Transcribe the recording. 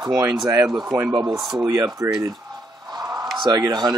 Coins. I have the coin bubble fully upgraded. So I get 100.